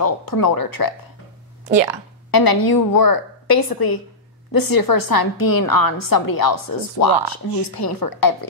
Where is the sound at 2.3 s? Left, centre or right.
Left.